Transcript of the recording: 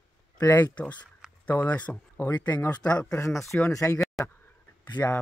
Pleitos, todo eso. Ahorita en otras naciones hay guerra, pues ya.